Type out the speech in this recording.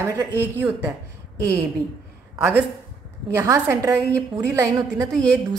Diameter एक ही होता है AB। अगर यहाँ सेंटर है, ये पूरी लाइन होती ना, तो ये दूसरी।